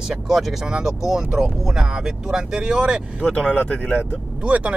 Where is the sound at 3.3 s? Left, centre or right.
Centre.